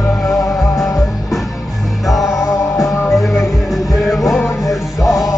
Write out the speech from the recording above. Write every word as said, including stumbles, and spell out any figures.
На.